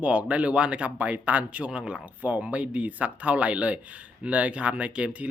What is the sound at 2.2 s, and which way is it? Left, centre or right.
Speech, right.